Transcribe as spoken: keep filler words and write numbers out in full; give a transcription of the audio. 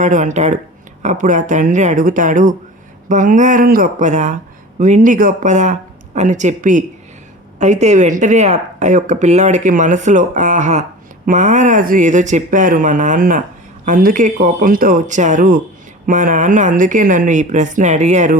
అంటాడు. అప్పుడు ఆ తండ్రి అడుగుతాడు, బంగారం గొప్పదా వెండి గొప్పదా అని చెప్పి. అయితే వెంటనే ఆ యొక్క పిల్లాడికి మనసులో, ఆహా, మహారాజు ఏదో చెప్పారు మా నాన్న, అందుకే కోపంతో వచ్చారు, మా నాన్న అందుకే నన్ను ఈ ప్రశ్న అడిగారు.